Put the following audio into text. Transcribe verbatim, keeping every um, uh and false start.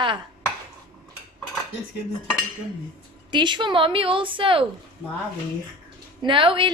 Yes, gee net vir ek net. Dish for mommy also. Maar weg. No.